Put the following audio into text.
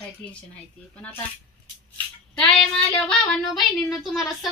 काय टेन्शन आहे ते. पण आता टाइम आल्यावर भावांनो बहिणींना तुम्हाला.